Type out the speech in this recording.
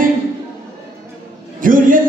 Ko'rgan.